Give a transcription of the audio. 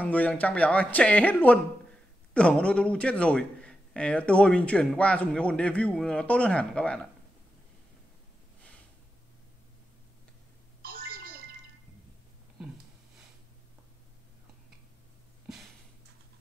Người thằng Trang béo che hết luôn. Tưởng con Otoru chết rồi. Từ hồi mình chuyển qua dùng cái hồn Devil nó tốt hơn hẳn các bạn ạ.